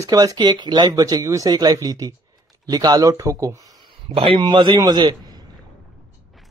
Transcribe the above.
इसके बाद इसकी एक लाइफ बचेगी, इसने एक लाइफ ली थी। निकालो ठोको भाई, मजे ही मजे।